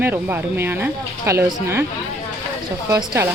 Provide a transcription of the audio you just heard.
ரொம்ப அருமையான கலர்ஸ்ங்க. So first.